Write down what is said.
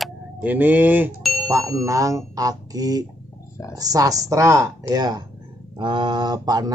Ini Pak Enang Aki Sastra ya. Pak.